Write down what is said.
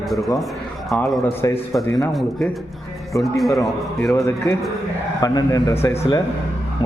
கொடுத்துருக்கோம். ஹாலோட சைஸ் பார்த்திங்கன்னா உங்களுக்கு 20 வரும். 20க்கு 12 என்ற சைஸில்.